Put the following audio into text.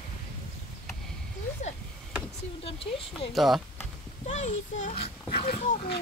Wo ist sie? Ist sie unterm Tisch? Nee. Da. Da ist sie. Die Frau.